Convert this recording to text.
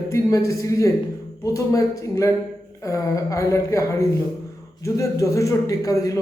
3 ম্যাচের সিরিজের প্রথম ম্যাচ ইংল্যান্ড আয়ারল্যান্ডকে হারিয়ে দিল, যদিও যথেষ্ট টেক্কা দিয়েছিল।